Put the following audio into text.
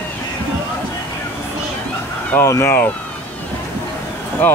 Oh no. Oh.